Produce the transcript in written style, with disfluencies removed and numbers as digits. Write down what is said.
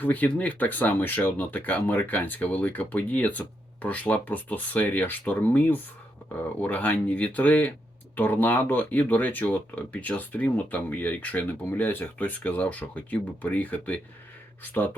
Вихідних так само ще одна така американська велика подія. Це пройшла просто серія штормів, ураганні вітри, торнадо. І, до речі, от під час стріму, там, якщо я не помиляюся, хтось сказав, що хотів би переїхати в штат.